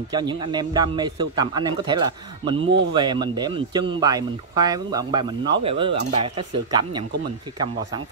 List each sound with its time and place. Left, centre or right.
0.1 s speech: centre
2.5 s speech: right
2.9 s speech: centre